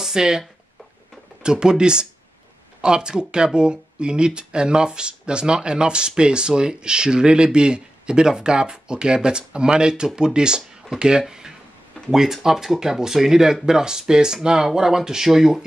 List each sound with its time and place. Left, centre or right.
0.0 s speech: centre
1.4 s speech: centre